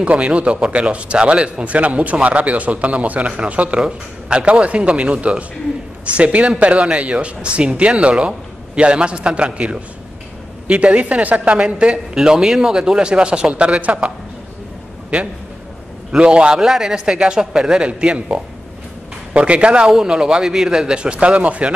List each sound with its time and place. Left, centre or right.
0.0 s speech: right
11.5 s speech: centre
16.2 s a man's voice: right